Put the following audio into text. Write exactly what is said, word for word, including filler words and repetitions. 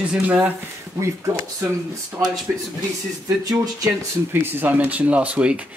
In there. We've got some stylish bits and pieces. The Georg Jensen pieces I mentioned last week.